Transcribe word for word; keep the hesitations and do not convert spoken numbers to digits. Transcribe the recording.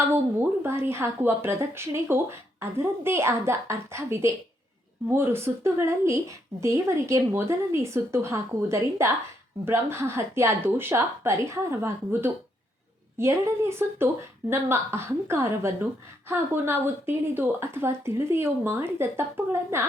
ನಾವು ಮೂರು ಬಾರಿ ಹಾಕುವ ಪ್ರದಕ್ಷಿಣೆಗೂ ಅದರದ್ದೇ ಆದ ಅರ್ಥವಿದೆ. ಮೂರು ಸುತ್ತುಗಳಲ್ಲಿ ದೇವರಿಗೆ ಮೊದಲನೇ ಸುತ್ತು ಹಾಕುವುದರಿಂದ ಬ್ರಹ್ಮಹತ್ಯಾ ದೋಷ ಪರಿಹಾರವಾಗುವುದು. ಎರಡನೇ ಸುತ್ತು ನಮ್ಮ ಅಹಂಕಾರವನ್ನು ಹಾಗೂ ನಾವು ತಿಳಿದು ಅಥವಾ ತಿಳಿದೆಯೋ ಮಾಡಿದ ತಪ್ಪುಗಳನ್ನು.